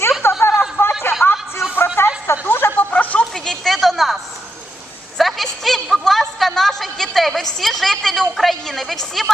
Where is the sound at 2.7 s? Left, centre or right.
Left.